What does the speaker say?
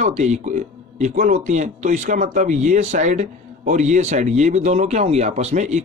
होती है, इक्वल होती हैं। तो इसका मतलब ये साइड और ये साइड, ये भी दोनों क्या होंगी, आपस में।